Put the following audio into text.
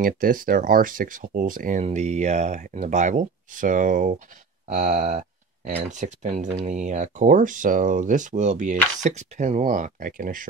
At this, there are 6 holes in the Bible, so and 6 pins in the core, so this will be a 6-pin lock, I can assure.